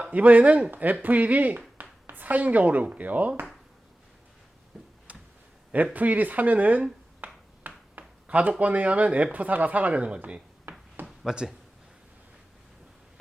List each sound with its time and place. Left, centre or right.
0.1 s speech: right
4.7 s tick-tock: centre
5.7 s speech: right
7.2 s a sound: right
7.9 s speech: right
11.0 s a sound: centre